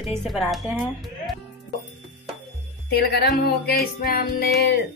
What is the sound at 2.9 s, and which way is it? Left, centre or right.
Music, left.